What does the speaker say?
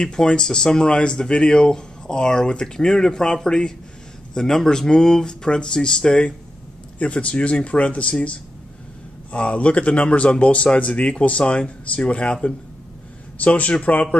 Key points to summarize the video are: with the commutative property, the numbers move, parentheses stay, if it's using parentheses. Look at the numbers on both sides of the equal sign, see what happened. Associative property.